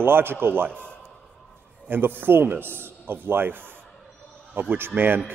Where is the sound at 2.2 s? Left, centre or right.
Right.